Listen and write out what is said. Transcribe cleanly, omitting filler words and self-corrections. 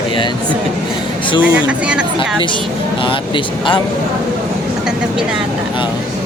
Ayan. Soon. Wala kasing anak si At least, Matandang binata.